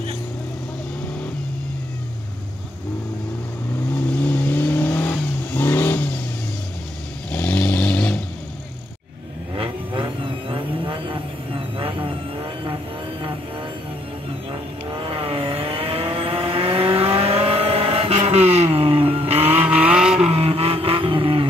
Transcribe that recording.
(no speech)